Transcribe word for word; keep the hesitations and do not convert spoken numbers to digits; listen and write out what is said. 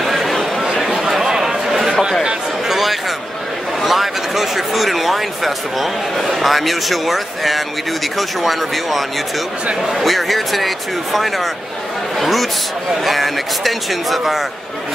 Okay. Shalom Aleichem. Live at the Kosher Food and Wine Festival. I'm Yosha Wirth, and we do the Kosher Wine Review on YouTube. We are here today to find our roots and extensions of our